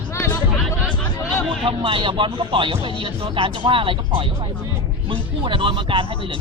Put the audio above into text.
จะพูดทำไมอ่ะบอลมันก็ปล่อยเขาไปดีกรรมการจะว่าอะไรก็ปล่อยเขาไปมึงพูดอะโดนกรรมการให้ไปเหลือง